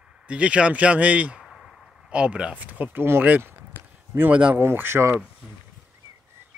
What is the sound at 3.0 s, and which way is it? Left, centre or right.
Speech, right.